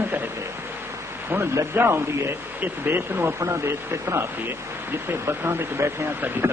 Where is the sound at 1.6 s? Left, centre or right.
Right.